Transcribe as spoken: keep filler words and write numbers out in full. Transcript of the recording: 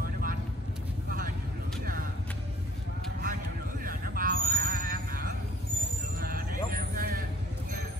Có hai triệu rưỡi là hai triệu rưỡi là nó bao mà ăn ở. Rồi đi theo cái.